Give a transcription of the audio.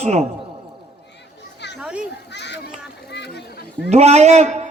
দোয়ায়ে।